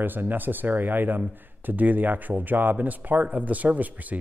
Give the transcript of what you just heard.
Is a necessary item to do the actual job and is part of the service procedure.